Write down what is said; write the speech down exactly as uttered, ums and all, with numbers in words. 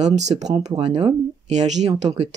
L'homme se prend pour un homme et agit en tant que tel.